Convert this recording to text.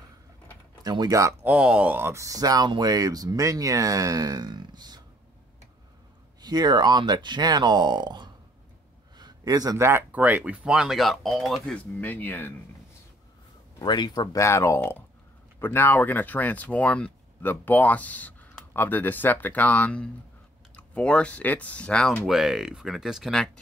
And we got all of Soundwave's minions here on the channel. Isn't that great? We finally got all of his minions ready for battle. But now we're going to transform the boss of the Decepticon force. It's Soundwave. We're going to disconnect.